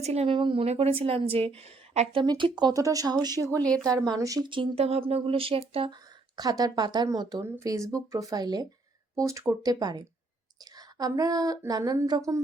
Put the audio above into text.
ছিলাম এবং মনে করেছিলাম যে একটা মেয়ে ঠিক কতটা সাহসী হলে তার মানসিক চিন্তাভাবনাগুলো সে একটা খাতার পাতার মতন ফেসবুক প্রোফাইলে পোস্ট করতে পারে। আমরা নানান রকম।